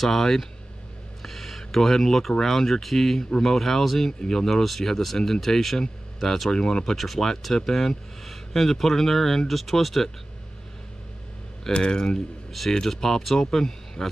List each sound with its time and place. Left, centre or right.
0.0 s speech: centre
1.2 s a sound: centre
2.5 s speech: centre
4.2 s speech: centre
6.5 s speech: left
6.8 s speech: centre
11.6 s speech: centre